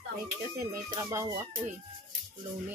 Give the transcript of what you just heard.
Kasi may trabaho ako eh. Lunes.